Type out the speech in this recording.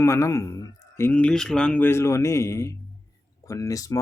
మనం ఇంగ్లీష్ లాంగ్వేజ్లోని కొన్ని.